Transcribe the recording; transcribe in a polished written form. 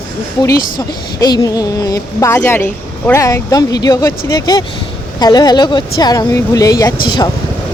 পুরীর এই বাজারে। ওরা একদম ভিডিও করছি দেখে হ্যালো হ্যালো করছে, আর আমি ভুলেই যাচ্ছি সব।